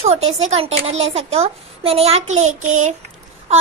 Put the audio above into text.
छोटे से कंटेनर ले सकते हो। मैंने यहाँ क्ले के।